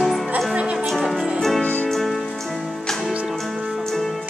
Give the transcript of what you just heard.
And bring your makeup kit. Use it on her phone.